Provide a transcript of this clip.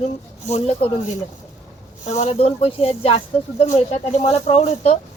बोलणं करून दिलं. पण मला दोन पैसे यात जास्तसुद्धा मिळतात आणि मला प्राऊड होतं.